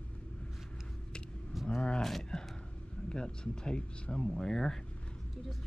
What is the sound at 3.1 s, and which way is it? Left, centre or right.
Speech, centre.